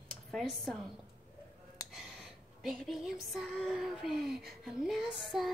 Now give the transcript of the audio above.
First song. Baby, I'm sorry, I'm not sorry.